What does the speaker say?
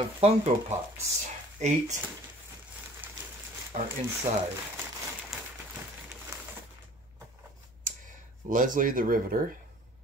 Funko Pops. 8 are inside. Leslie the Riveter.